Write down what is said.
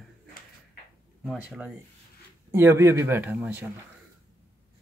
माशाल्लाह जी, ये अभी अभी बैठा है माशाल्लाह।